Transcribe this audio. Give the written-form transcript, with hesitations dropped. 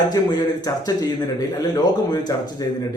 രാജ്യം മുഴുവൻ ചർച്ച ചെയ്യുന്നതിനിടയിൽ, അല്ലെങ്കിൽ ലോകം മുഴുവൻ ചർച്ച ചെയ്യുന്നതിനിടയിൽ.